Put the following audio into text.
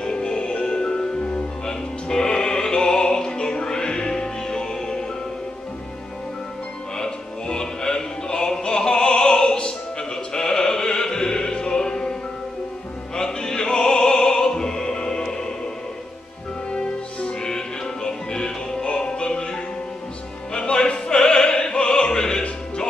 And turn on the radio. At one end of the house and the television at the other. Sit in the middle of the news and my favorite.